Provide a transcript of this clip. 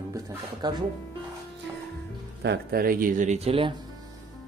Быстренько покажу. Так, дорогие зрители.